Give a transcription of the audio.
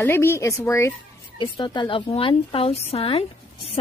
Jollibee is worth is total of 1,000.